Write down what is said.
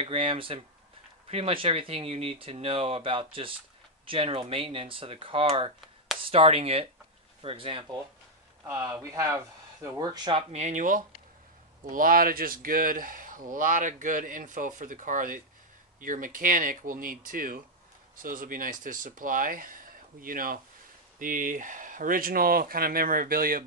Diagrams and pretty much everything you need to know about just general maintenance of the car, starting it, for example. We have the workshop manual. A lot of good info for the car that your mechanic will need too. So those will be nice to supply. You know, the original kind of memorabilia.